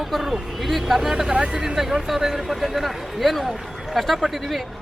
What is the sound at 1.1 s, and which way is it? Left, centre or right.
Speech, right.